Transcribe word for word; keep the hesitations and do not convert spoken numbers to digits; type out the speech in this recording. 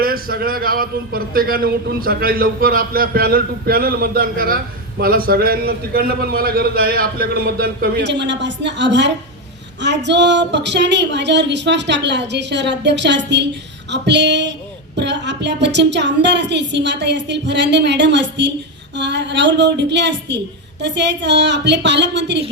वेळेस सगळ्या गावातून प्रत्येकाने उठून सकाळी लवकर आपल्या panel to panel मतदान करा. मला सगळ्यांना तिकडनं पण मला गरज आहे, आपल्याकडे मतदान कमी आहे. त्यांचे मनापासून आभार. आज जो पक्षाने माझ्यावर विश्वास टाकला, जे शहर अध्यक्ष असतील, आपले प्र आपल्या पश्चिमचे आमदार असतील, सीमाताई असतील, फरांदे मॅडम असतील, राहुल भाऊ ढिकले असतील, तसेच आपले पालकमंत्री.